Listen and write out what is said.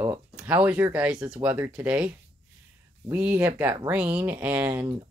How is your guys' weather today? We have got rain and